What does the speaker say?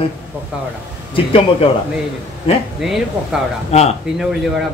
പൊക്കവട. Chicken പൊക്കവട. Main. ഏ? Main പൊക്കവട. പിന്നെ ഉള്ളിവട.